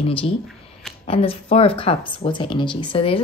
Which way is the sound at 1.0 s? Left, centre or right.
Left.